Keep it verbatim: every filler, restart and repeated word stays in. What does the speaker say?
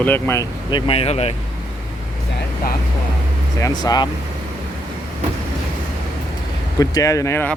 เลขไมล์เลขไมล์เท่าไหร่ แสนสามกว่า แสนสาม กุญแจอยู่ไหนล่ะครับ